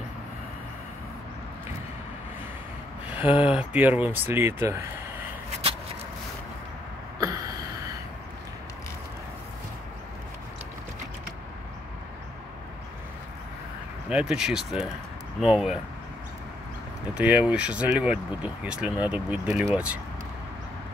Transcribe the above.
Первым слито. А это чистое, новое. Это я его еще заливать буду, если надо будет доливать.